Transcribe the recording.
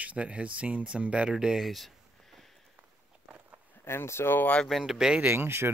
That has seen some better days. And so I've been debating, should